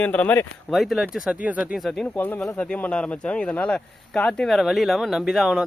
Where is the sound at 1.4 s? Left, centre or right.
Right.